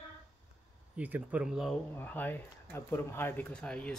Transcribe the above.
You can put them low or high. I put them high because I use